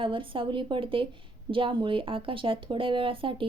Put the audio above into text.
सावली पडते, ज्यामुळे आकाशात थोड्या वेळासाठी.